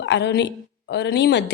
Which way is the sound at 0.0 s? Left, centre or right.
Left.